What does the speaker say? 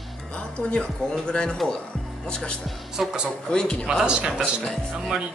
アートにはこんぐらいの方がもしかしたらそっかそっか、雰囲気にはまあ確かに確かに、あんまり。